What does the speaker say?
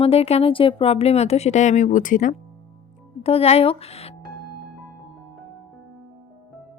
আমাদের কেন যে প্রবলেম এত সেটাই আমি বুঝি না। তো যাই হোক।